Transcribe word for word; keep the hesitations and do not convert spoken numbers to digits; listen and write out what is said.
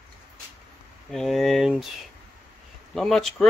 And not much grease.